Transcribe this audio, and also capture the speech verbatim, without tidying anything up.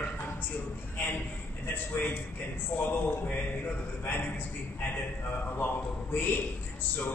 Until the end, and that's where you can follow where you know the, the value is being added uh, along the way. So.